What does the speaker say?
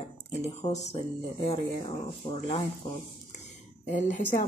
اللي يخص ال area for line fill. الحساب.